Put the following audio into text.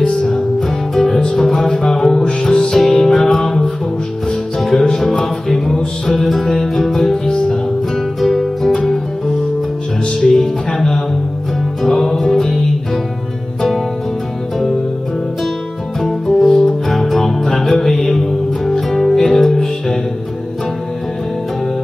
Dessin. Ne sois pas farouche si ma langue fourche, c'est que je m'en frimousse de tes deux petits seins. Je ne suis qu'un homme ordinaire, un pantin de rime et de chair.